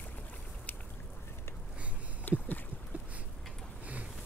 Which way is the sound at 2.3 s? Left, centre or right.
Left.